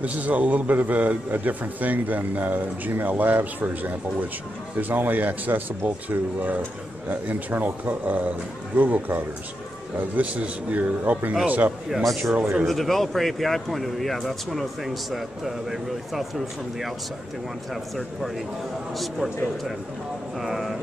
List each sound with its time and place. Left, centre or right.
0.0 s a man's voice: right
11.9 s speech: centre
20.3 s speech: centre